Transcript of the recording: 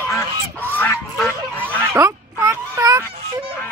Tok, tok, tok.